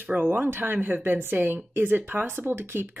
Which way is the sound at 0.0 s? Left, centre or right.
Right.